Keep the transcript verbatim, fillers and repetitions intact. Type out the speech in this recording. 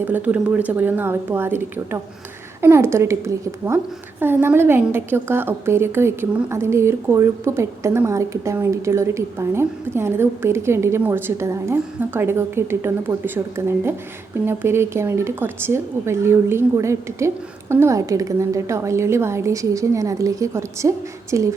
ഇതേപോലെ തുരുമ്പ് പിടിച്ച പോലെയൊന്നും ആയി പോകാതിരിക്കും കേട്ടോ. ഇനി അടുത്തൊരു ടിപ്പിലേക്ക് പോവാം. നമ്മൾ വെണ്ടയ്ക്കൊക്കെ ഉപ്പേരിയൊക്കെ വെക്കുമ്പം അതിന്റെ ഈ ഒരു കൊഴുപ്പ് പെട്ടെന്ന് മാറിക്കിട്ടാൻ വേണ്ടിയിട്ടുള്ളൊരു ടിപ്പാണ്. അപ്പോൾ ഞാനിത് ഉപ്പേരിക്ക് വേണ്ടിയിട്ട് മുറിച്ചിട്ടതാണ്. കടുകൊക്കെ ഇട്ടിട്ടൊന്ന് പൊട്ടിച്ച് കൊടുക്കുന്നുണ്ട്. പിന്നെ ഉപ്പേരി വെക്കാൻ വേണ്ടിയിട്ട് കുറച്ച് വലിയുള്ളിയും കൂടെ ഇട്ടിട്ട് ഒന്ന് വാട്ടിയെടുക്കുന്നുണ്ട് കേട്ടോ. വലിയുള്ളി വാടിയ ശേഷം ഞാൻ അതിലേക്ക് കുറച്ച് ചില്ലി